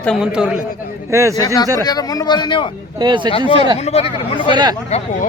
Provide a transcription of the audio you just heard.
ಮುಂತವ್ರಲ್ಲ. ಏ ಸಚಿನ್ ಸರ್. ಮುಂದೆ ಬರ್ರಿ ನೀವು. ಏ ಸಚಿನ್ ಸರ್. ಮುಂದೆ ಬರ್ರಿ, ಮುಂದೆ ಬರ್ರಿ.